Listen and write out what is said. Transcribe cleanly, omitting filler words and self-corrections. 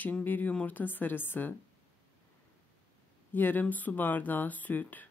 Bir yumurta sarısı, yarım su bardağı süt,